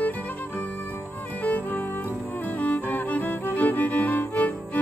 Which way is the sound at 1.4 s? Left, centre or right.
Left.